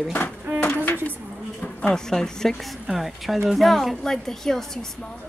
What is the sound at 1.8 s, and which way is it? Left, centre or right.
A woman's voice, centre.